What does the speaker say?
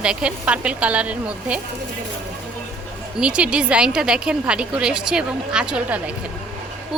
দেখেন পার্পেল কালারের মধ্যে, নিচের ডিজাইনটা দেখেন ভারী করে এসছে এবং আঁচলটা দেখেন।